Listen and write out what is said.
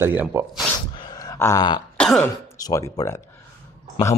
Dali lang po. Sorry for that.